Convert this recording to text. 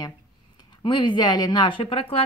Мы взяли наши прокладки.